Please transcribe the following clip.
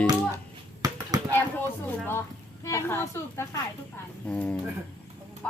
แอมโฮสูบบ่ แทนโฮสูบตะข่ายทุกอัน อืม